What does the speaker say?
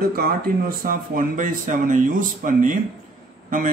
Cot inverse of 1 by 7 use பண்ணி நம்ம.